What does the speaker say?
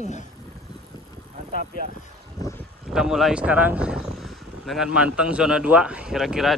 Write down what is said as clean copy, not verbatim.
Mantap ya. Kita mulai sekarang dengan Manteng zona 2, kira-kira